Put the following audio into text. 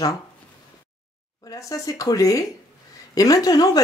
Voilà, ça c'est collé. Et maintenant, on va